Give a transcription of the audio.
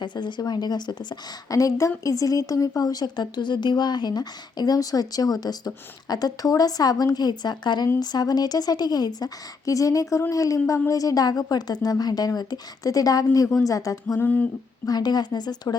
जसे भांडे घासतो तसं. आणि एकदम इझिली तुम्ही पाहू शकता, तो जो दिवा आहे ना एकदम स्वच्छ होत असतो. आता थोडा साबण घ्यायचा, कारण साबण याच्यासाठी घ्यायचा की जेणेकरून हे लिंबामुळे जे डाग पडतात ना भांड्यांवरती, तर ते डाग निघून जातात. म्हणून भांडे घासण्याचाच थोडा.